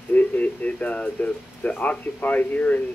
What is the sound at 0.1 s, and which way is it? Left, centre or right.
Speech, left.